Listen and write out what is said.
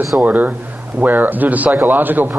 Disorder where, due to psychological